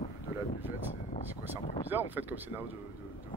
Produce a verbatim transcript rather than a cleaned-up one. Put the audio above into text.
De la buvette. C'est quoi? C'est un peu bizarre en fait comme scénario de, de, de